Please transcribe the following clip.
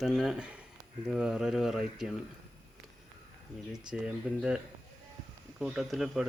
തന്നെ ഇത് വേറൊരു വെറൈറ്റിയാണ്. ഇത് ചേമ്പിന്റെ കൂട്ടത്തിൽ.